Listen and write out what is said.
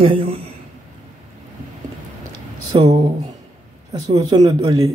Ngayon. So, sa susunod uli.